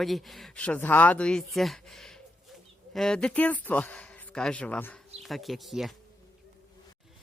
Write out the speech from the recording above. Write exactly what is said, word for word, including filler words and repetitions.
Що згадується. Е, Дитинство, скажу вам, так як є.